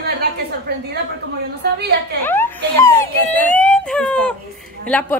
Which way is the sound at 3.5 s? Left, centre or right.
Centre.